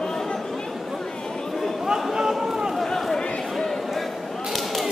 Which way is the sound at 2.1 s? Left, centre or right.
Centre.